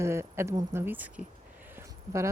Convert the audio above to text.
Edmund Nowicki. Dwa